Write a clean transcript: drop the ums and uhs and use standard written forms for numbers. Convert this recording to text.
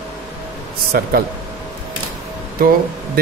Circle. तो।